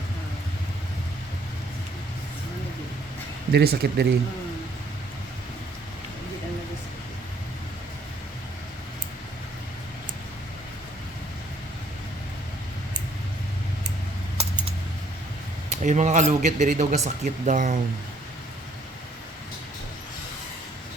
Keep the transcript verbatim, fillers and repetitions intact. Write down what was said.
Diri sakit diri. Mm. Hindi ang lagas. Ayun mga kalugit, diri daw gasakit daw.